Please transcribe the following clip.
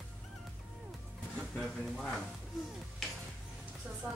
Я понимаю. Все.